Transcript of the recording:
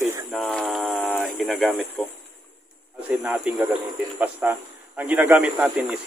Na ginagamit ko. Acid na ating gagamitin. Basta, ang ginagamit natin is